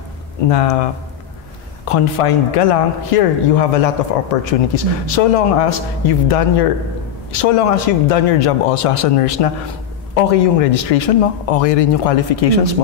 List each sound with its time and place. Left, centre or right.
0.5 s speech: left
1.9 s speech: left
10.6 s speech: left